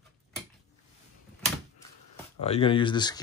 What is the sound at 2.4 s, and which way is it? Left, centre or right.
Speech, centre.